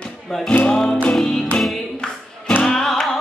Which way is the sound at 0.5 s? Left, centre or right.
Left.